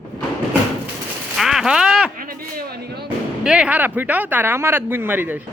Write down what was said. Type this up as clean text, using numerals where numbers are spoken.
આ હા, બે હારા ફૂટા હો તારા, અમારા જ બૂંદ મારી દઈશ.